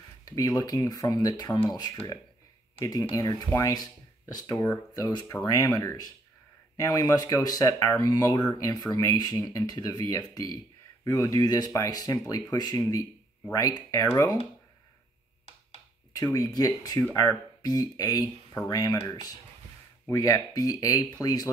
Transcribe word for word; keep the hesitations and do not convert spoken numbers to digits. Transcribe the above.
To be looking from the terminal strip. Hitting enter twice to store those parameters. Now we must go set our motor information into the V F D. We will do this by simply pushing the right arrow till we get to our B A parameters. We got B A, please look.